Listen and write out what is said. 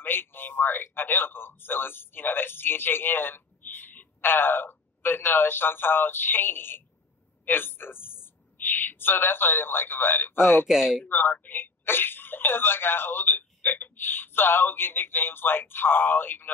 Maiden name are identical. So it's, you know, that Chan. But no, it's Chantal Cheney is this. So that's what I didn't like about it. But Oh, okay. As I got older, so I would get nicknames like Tall, even though